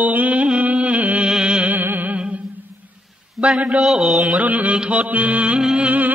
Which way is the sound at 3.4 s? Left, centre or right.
Right.